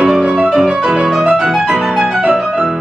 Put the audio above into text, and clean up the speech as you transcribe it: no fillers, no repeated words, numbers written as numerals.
(no speech)